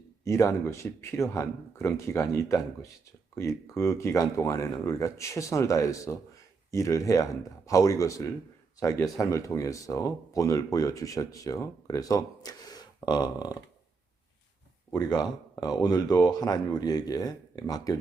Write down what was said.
일하는 것이 필요한 그런 기간이 있다는 것이죠. 그 기간 동안에는 우리가 최선을 다해서 일을 해야 한다. 바울이 이것을 자기의 삶을 통해서 본을 보여주셨죠. 그래서 우리가 오늘도 하나님 우리에게 맡겨.